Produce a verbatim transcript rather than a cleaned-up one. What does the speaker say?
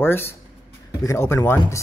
We can open one to